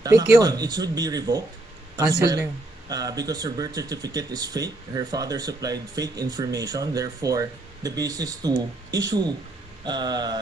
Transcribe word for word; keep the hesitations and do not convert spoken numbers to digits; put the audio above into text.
Fake yun. It should be revoked. Cancel na yun. Uh, because her birth certificate is fake. Her father supplied fake information. Therefore, the basis to issue uh,